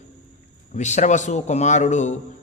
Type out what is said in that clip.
విశ్రవసు కుమారుడు.